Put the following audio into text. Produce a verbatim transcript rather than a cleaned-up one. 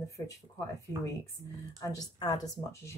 The fridge for quite a few weeks and just add as much as you